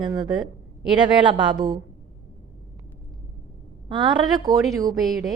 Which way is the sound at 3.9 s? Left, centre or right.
Centre.